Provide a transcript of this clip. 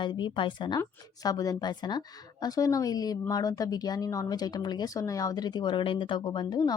ಇದ್ವಿ ಪಾಯಸನ, ಸಾಬುದಾನ ಪಾಯಸನ. ಸೊ ನಾವು ಇಲ್ಲಿ ಮಾಡುವಂಥ ಬಿರಿಯಾನಿ, ನಾನ್ ವೆಜ್ ಐಟಮ್ಗಳಿಗೆ ಸೊ ನಾವು ಯಾವುದೇ ರೀತಿ ಹೊರಗಡೆಯಿಂದ ತಗೊಬಂದು ನಾವು.